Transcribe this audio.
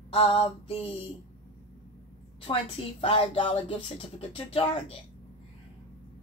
of the $25 gift certificate to Target.